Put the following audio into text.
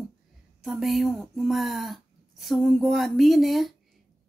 Também são igual a mim, né?